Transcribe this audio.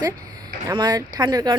আমার ঠান্ডার কারণে।